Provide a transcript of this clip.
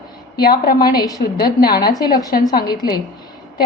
याप्रमाणे शुद्ध ज्ञानाचे लक्षण सांगितले.